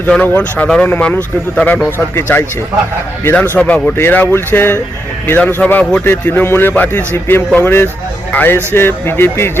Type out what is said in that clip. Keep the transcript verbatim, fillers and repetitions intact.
জনগণ, সাধারণ মানুষ কিন্তু তারা নওশাদকে চাইছে বিধানসভা ভোটে। এরা বলছে বিধানসভা ভোটে তৃণমূলের party, CPM, Congress, ISF, BJP.